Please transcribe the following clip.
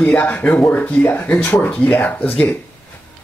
It out and work it out and twerk it out. Let's get it.